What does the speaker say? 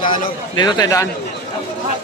Dito tayo daan.